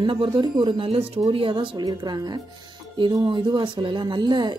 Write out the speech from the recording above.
என்னை பொறுத்த வரைக்கும் ஒரு நல்ல ஸ்டோரியாக தான் சொல்லியிருக்கிறாங்க. எதுவும் இதுவாக சொல்லலை. நல்ல.